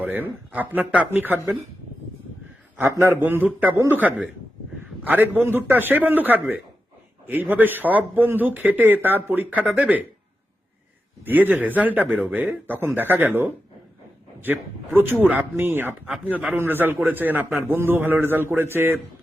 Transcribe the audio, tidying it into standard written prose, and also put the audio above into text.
করেন, আপনারটা আপনি খাটবেন, আপনার বন্ধুরটা বন্ধু খাটবে, আরেক বন্ধুরটা সেই বন্ধু খাটবে। এইভাবে সব বন্ধু খেটে তার পরীক্ষাটা দেবে। দিয়ে যে রেজাল্টটা বেরোবে, তখন দেখা গেল যে প্রচুর আপনিও দারুণ রেজাল্ট করেছেন, আপনার বন্ধু ভালো রেজাল্ট করেছে।